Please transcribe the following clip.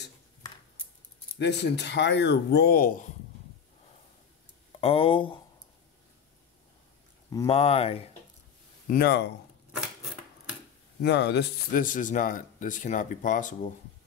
This entire roll. Oh my. No. No, this is not, this cannot be possible.